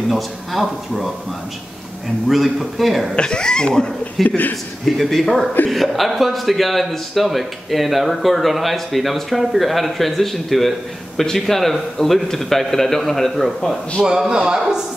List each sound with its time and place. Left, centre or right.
0.1 s a man's voice: centre
2.2 s a man's voice: centre
3.2 s speech: left
4.2 s a man's voice: centre
14.0 s a man's voice: centre